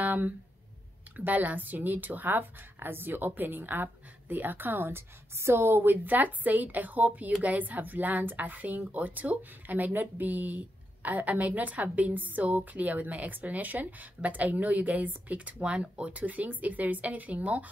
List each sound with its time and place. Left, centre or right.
0.0 s a sound: right
1.1 s speech: right
5.7 s speech: right
15.6 s speech: right